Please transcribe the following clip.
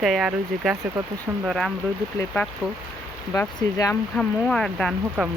আর ওই যে গাছে কত সুন্দর আম রোদ উঠলে পাকবো। ভাবছি যে আম খামু আর ধান হুকামু।